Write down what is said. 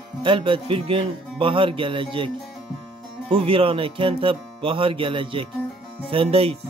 Elbet bir gün bahar gelecek. Bu virane kente bahar gelecek. Sendeyiz.